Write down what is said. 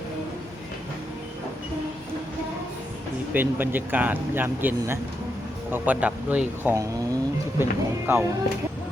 นี่เป็นบรรยากาศยามเย็นนะ เขาประดับด้วยของที่เป็นของเก่า